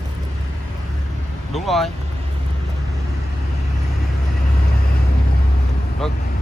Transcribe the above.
Đúng rồi. Rồi.